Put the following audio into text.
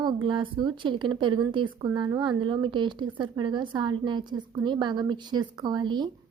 ఒక గ్లాసు చిలికిన పెరుగుని తీసుకున్నాను. అందులో మీ టేస్ట్కి సరిపడగా సాల్ట్ని యాడ్ చేసుకుని బాగా మిక్స్ చేసుకోవాలి.